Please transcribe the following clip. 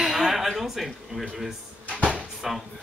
I don't think with some.